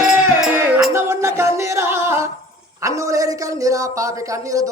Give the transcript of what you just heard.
అన్నం ఉన్న కన్నీరా, అన్నం లేని కన్నీరా, పాపి కన్నీర.